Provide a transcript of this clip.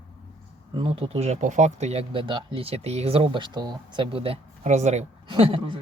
Ну тут уже по факту, якби да, якщо ти їх зробиш, то це буде розрив. Тут.